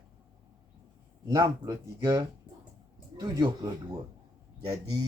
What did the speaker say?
63, 72. Jadi